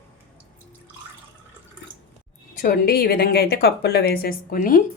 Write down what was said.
చూడండి, ఈ విధంగా అయితే కప్పుల్లో వేసేసుకుని.